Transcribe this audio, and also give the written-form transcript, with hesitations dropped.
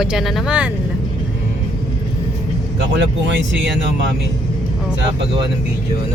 Diyan na naman. Kakulab po ngayon si ano, Mami, sa paggawa ng video.